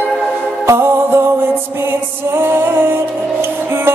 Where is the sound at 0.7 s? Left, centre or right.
Right.